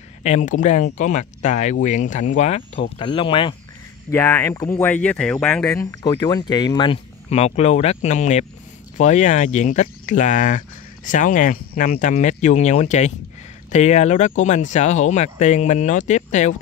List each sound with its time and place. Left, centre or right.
0.2 s speech: left